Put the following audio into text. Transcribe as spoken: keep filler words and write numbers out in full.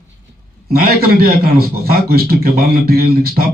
ನಾಯಕ ನಟಿಯಾಗಿ ಕಾಣಿಸ್ಕೊ, ಸಾಕು ಇಷ್ಟಕ್ಕೆ. ಬಾಲನಟಿಗೆ ಇಲ್ಲಿಗೆ ಸ್ಟಾಪ್.